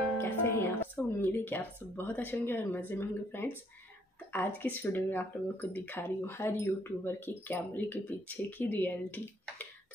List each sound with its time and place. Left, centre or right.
0.2 s speech: left